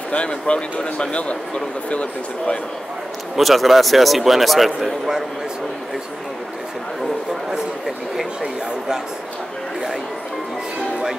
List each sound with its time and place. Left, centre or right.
0.1 s speech: left
3.3 s a man's voice: centre
8.4 s speech: centre